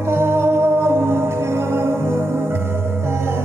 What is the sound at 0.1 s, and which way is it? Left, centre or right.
Music, right.